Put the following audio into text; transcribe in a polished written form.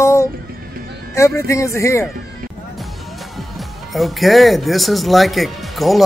Everything is here. Okay, this is like a cola.